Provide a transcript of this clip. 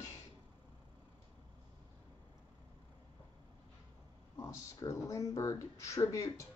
Oscar Lindberg tribute.